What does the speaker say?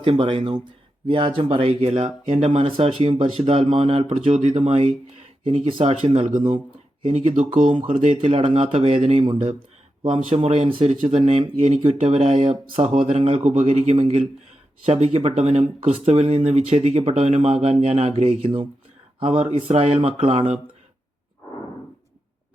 സത്യം പറയുന്നു, വ്യാജം പറയുകയില്ല. എന്റെ മനസാക്ഷിയും പരിശുദ്ധാത്മാവിനാൽ പ്രചോദിതമായി എനിക്ക് സാക്ഷ്യം നൽകുന്നു. എനിക്ക് ദുഃഖവും ഹൃദയത്തിൽ അടങ്ങാത്ത വേദനയുമുണ്ട്. വംശമുറയനുസരിച്ച് തന്നെ എനിക്കുറ്റവരായ സഹോദരങ്ങൾക്ക് ഉപകരിക്കുമെങ്കിൽ ശപിക്കപ്പെട്ടവനും ക്രിസ്തുവിൽ നിന്ന് വിച്ഛേദിക്കപ്പെട്ടവനുമാകാൻ ഞാൻ ആഗ്രഹിക്കുന്നു. അവർ ഇസ്രായേൽ മക്കളാണ്.